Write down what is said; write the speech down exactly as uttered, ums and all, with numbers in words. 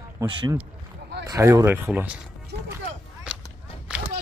Мошин тайёрай, хулас.